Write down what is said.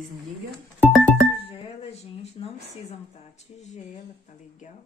Desliga. Tigela, gente, não precisa untar a tigela, tá legal?